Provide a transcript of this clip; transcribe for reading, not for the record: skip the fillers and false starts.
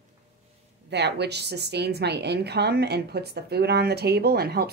That which sustains my income and puts the food on the table and helps